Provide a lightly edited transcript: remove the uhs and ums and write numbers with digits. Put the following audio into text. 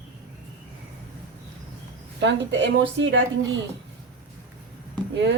Sekarang kita emosi dah tinggi. Ya.